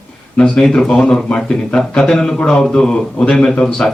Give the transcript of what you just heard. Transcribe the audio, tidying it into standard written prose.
ನನ್ನ ಸ್ನೇಹಿತರು ಪವನ್ ಅವ್ರಿಗೆ ಮಾಡ್ತೀನಿ ಅಂತ. ಕಥೆನಲ್ಲೂ ಕೂಡ ಅವ್ರದ್ದು, ಉದಯ್ ಮೆಹ್ತಾ ಅವ್ರದ್ದು.